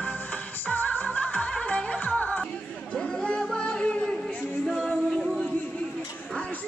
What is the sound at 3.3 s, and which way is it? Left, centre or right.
Music, centre.